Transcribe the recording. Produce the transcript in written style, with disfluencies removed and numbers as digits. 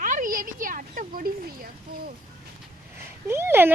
யாரு எதுக்கு அட்டை பொடி செய்ய அப்போ? இல்ல.